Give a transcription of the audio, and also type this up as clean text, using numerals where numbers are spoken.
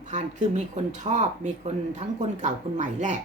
พันธ์คือมีคนชอบมีคนทั้งคนเก่าคนใหม่แหละ